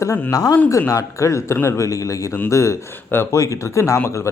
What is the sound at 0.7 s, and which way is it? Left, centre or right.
A man's voice, left.